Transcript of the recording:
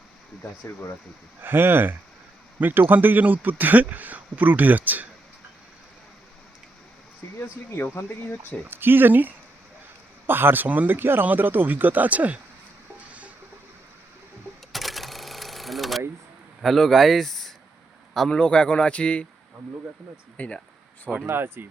গাছের গোড়া থেকে। হ্যাঁ, মেঘটা ওখান থেকে যেন উৎপত্তি হয়ে উপরে উঠে যাচ্ছে। সিরিয়াসলি কি ওখান থেকেই হচ্ছে? কি জানি, পাহাড় সম্বন্ধে কি আর আমাদের অত অভিজ্ঞতা আছে? Hello guys. Hello guys, हम লোক এখন আছি। हम লোক এখন আছি। এই না, সরি। আমরা আছি।